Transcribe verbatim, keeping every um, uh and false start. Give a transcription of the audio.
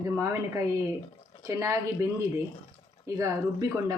ಇದು ಮಾವಿನಕಾಯಿ ಚೆನ್ನಾಗಿ ಬೆಂದಿದೆ. ಈಗ ರುಬ್ಬಿಕೊಂಡ.